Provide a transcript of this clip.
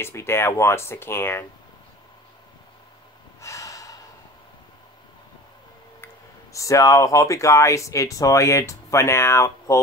Be there once again. So, hope you guys enjoy it for now.